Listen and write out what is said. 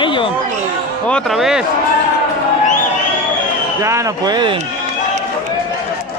Ello. Otra vez. Ya no pueden.